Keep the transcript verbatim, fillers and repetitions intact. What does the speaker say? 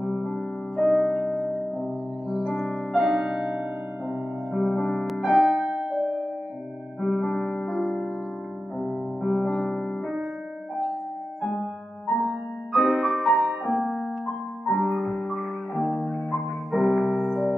(no speech)